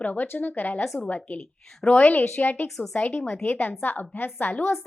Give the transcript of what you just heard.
प्रवचनं करायला सुरुवात केली. रॉयल एशियाटिक सोसायटीमध्ये त्यांचा अभ्यास चालू असताना.